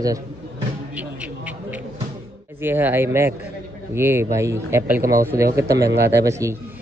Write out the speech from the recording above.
ये है iMac। ये भाई एप्पल का माउस तो देखो कितना महंगा आता है बस ये।